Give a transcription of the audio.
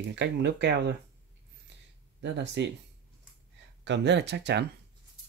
Cách một lớp keo thôi. Rất là xịn, cầm rất là chắc chắn.